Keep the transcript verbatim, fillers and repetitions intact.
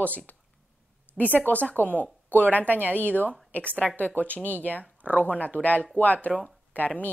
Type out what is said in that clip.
Dice cosas como colorante añadido, extracto de cochinilla, rojo natural cuatro, carmín.